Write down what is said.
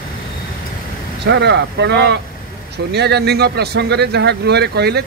Sir, ଆପଣ ସୋନିଆ ଗାନ୍ଧୀଙ୍କ ପ୍ରସଙ୍ଗରେ ଯାହା ଗୃହରେ କହିଲେ।